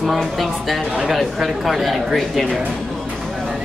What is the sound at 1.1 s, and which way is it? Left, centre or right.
A man's voice, centre.